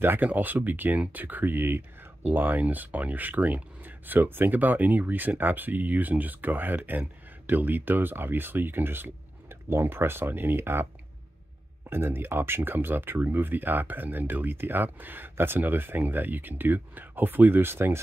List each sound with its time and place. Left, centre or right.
0.2 s speech: right
11.9 s speech: right